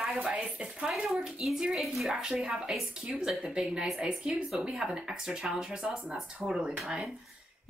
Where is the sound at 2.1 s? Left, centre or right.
Centre.